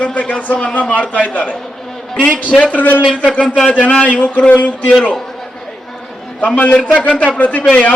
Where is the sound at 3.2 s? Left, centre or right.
Left.